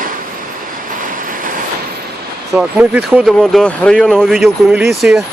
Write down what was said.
Так, ми підходимо до районного відділку міліції.